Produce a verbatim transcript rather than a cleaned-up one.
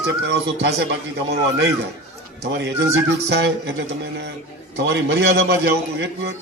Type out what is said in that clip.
Step કરાવશો થશે, બાકી તમારું આ નહીં થાય. તમારી એજન્સી ફિક્સ થાય એટલે તમે એને તમારી મર્યાદામાં જે આવતું એટલું.